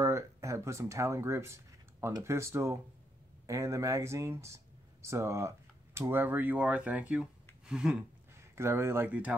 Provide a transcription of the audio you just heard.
Had put some Talon grips on the pistol and the magazines. So whoever you are, thank you. Because I really like the Talon.